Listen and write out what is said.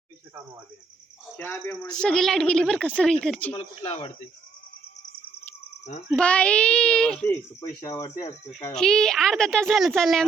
पैसे कमवावे. सगळी लाईट गेली बरं का सगळीकडची. तुम्हाला कुठलं आवडते? बाई. आवडते का पैसे आवडते का काय? ही अर्धा तास झालं चाललंय.